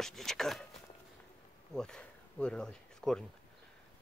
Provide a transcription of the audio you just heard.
Дождичка. Вот, вырвали с корнем.